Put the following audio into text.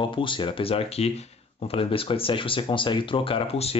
A pulseira, apesar que, como falei no B57, você consegue trocar a pulseira.